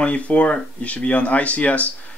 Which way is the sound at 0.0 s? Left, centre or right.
Left.